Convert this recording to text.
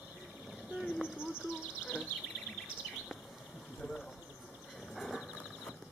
Il est trop con.